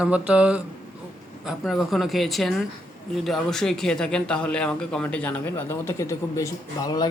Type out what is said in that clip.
বাদাম ভর্তা আপনারা কখনো খেয়েছেন? যদি অবশ্যই খেয়ে থাকেন তাহলে আমাকে কমেন্টে জানাবেন। বাদাম ভর্তা খেতে খুব বেশি ভালো লাগে।